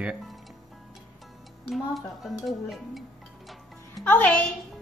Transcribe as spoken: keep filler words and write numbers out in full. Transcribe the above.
Masa tentuling. Oke.